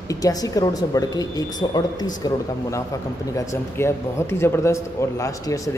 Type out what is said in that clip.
81 करोड़ से बढ़ के 138 करोड़ का मुनाफा कंपनी का जंप किया है, बहुत ही ज़बरदस्त। और लास्ट ईयर से।